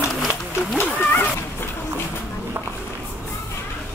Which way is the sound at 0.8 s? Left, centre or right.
Left.